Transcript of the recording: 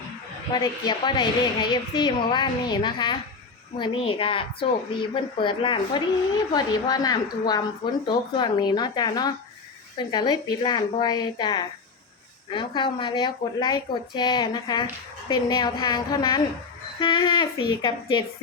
บ่ได้เกียบบ่ได้เลขให้ FC เมื่อวานนี้นะคะ มื้อนี้ก็โชคดีเพิ่นเปิดร้านพอดีพอดี เพราะน้ำท่วมฝนตกช่วงนี้เนาะจ้าเนาะ เพิ่นก็เลยปิดร้านบ่อยจ้า เอาเข้ามาแล้วกดไลค์กดแชร์นะคะ เป็นแนวทางเท่านั้น 554 กับ